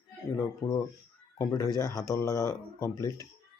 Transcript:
এগুলো পুরো কমপ্লিট হয়ে যায়, হাতল লাগা কমপ্লিট।